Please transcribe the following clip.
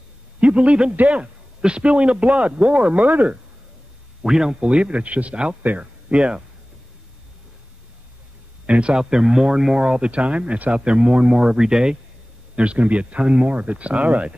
You believe in death, the spilling of blood, war, murder. We don't believe it. It's just out there. Yeah. And it's out there more and more all the time. And it's out there more and more every day. There's going to be a ton more of it soon. All right.